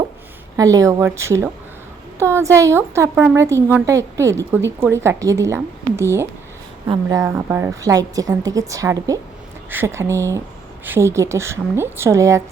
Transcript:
আর layover ছিল। তো যাই হোক, তারপর আমরা 3 ঘন্টা একটু এদিক ওদিক করে কাটিয়ে দিলাম। দিয়ে আমরা আবার ফ্লাইট যেখান থেকে ছাড়বে সেখানে সেই গেটের সামনে চলে যাচ্ছি।